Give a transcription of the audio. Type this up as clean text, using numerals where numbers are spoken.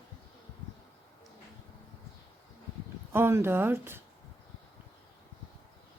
14.